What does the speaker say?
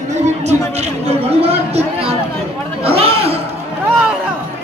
நினைவிற்று உங்கள் வழிபாட்டு.